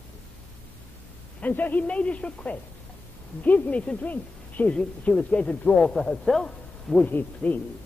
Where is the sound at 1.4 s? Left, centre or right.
Left.